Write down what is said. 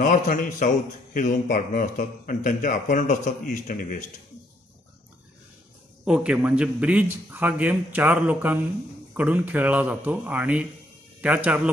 North आणि south हे दोन partner असतात आणि त्यांचे अपोनंट असतात ईस्ट आणि वेस्ट. ओके, म्हणजे ब्रिज हा गेम चार लोकांकडून खेळला जातो आणि त्या चार.